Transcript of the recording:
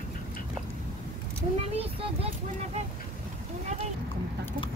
Remember you said this whenever. Como taco.